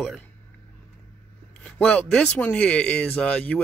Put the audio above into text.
Well, this one here is